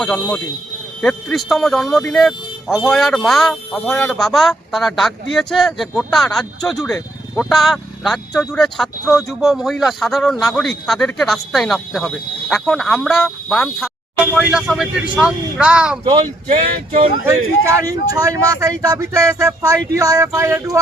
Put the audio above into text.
জন্মদিন, 33তম জন্মদিনে অভয়ার মা, অভয়ার বাবা তারা ডাক দিয়েছে যে গোটা রাজ্য জুড়ে ছাত্র, যুব, মহিলা, সাধারণ নাগরিক তাদেরকে রাস্তায় নামতে হবে। এখন আমরা বাম ছাত্র মহিলা সমিতির সংগ্রাম চলছে, চলবে। এই বিচারহীন 6 মাস এই দাবিতে এসএফআই, ডিওয়াইএফআই, এডুয়া।